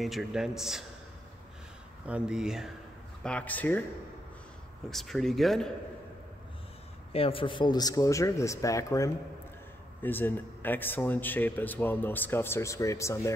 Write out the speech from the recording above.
Major dents on the box here. Looks pretty good. And for full disclosure, this back rim is in excellent shape as well. No scuffs or scrapes on there.